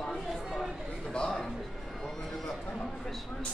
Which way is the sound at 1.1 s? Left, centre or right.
Centre.